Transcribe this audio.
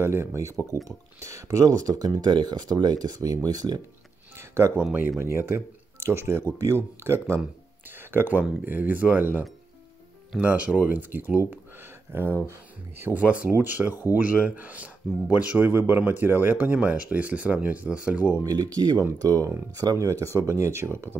Моих покупок. Пожалуйста, в комментариях оставляйте свои мысли, как вам мои монеты, то, что я купил, как вам визуально наш Ровенский клуб, у вас лучше, хуже, большой выбор материала. Я понимаю, что если сравнивать это со Львовом или Киевом, то сравнивать особо нечего, потому